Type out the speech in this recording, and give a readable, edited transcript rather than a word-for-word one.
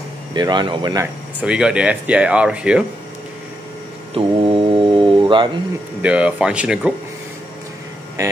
They run overnight. So we got the FTIR here to run the functional group.